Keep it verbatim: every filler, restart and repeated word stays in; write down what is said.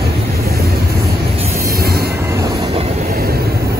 (no speech)